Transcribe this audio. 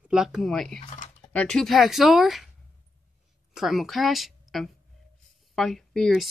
Black and white. Our two packs are Primal Clash and Fight for Your.